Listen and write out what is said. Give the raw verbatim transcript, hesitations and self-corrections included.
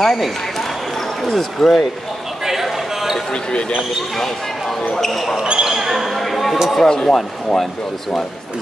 Timing. This is great. Okay, three three again. This is nice. He can throw one, one, this one.